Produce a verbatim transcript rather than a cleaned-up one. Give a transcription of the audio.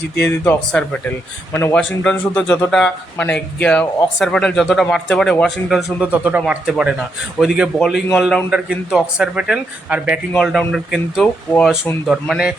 জিতিয়ে দিত অক্ষর প্যাটেল। মানে ওয়াশিংটন সুন্দর যতটা মানে অক্ষর প্যাটেল যতটা মারতে পারে, ওয়াশিংটন সুন্দর ততটা মারতে পারে না। ওইদিকে বোলিং অলরাউন্ডার কিন্তু অক্ষর প্যাটেল আর ব্যাটিং অলরাউন্ডার কিন্তু সুন্দর। মানে।